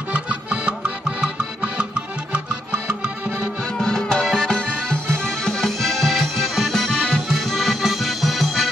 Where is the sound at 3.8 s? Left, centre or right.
Centre.